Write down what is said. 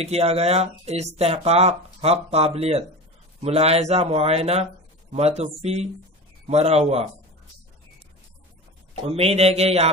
किया गया। इस्तेहक़ाक़ हक काबिलियत। मुलाहिज़ा मुआयना। मुतवफ़्फ़ी मरा हुआ। उम्मीद है कि।